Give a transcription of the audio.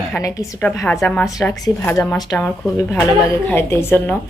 এখানে কিছুটা ভাজা মাছ রাখছি, ভাজা মাছটা আমার খুবই ভালো লাগে খাইতে, এই জন্য।